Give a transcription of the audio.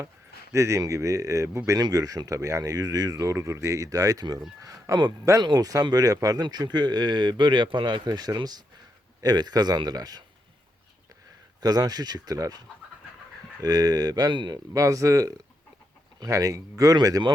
Dediğim gibi bu benim görüşüm tabii. Yani %100 doğrudur diye iddia etmiyorum. Ama ben olsam böyle yapardım. Çünkü böyle yapan arkadaşlarımız evet kazandılar. Kazançlı çıktılar. Ben bazı hani görmedim.